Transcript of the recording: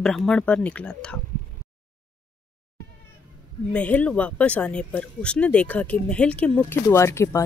भ्रमण पर निकला था। महल वापस आने पर उसने देखा कि महल के मुख्य द्वार के पास।